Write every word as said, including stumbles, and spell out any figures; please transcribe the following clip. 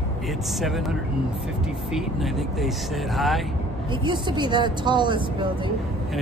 It's seven hundred fifty feet, and I think they said high. It used to be the tallest building. And